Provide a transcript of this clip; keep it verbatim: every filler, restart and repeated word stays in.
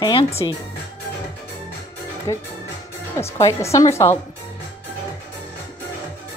Fancy. Good. That's quite the somersault.